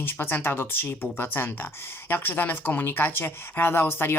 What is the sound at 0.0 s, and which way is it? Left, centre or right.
Speech, left.